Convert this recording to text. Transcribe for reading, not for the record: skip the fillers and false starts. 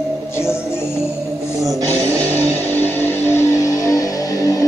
Jolene for me.